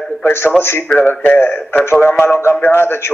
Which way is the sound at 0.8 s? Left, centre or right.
Left.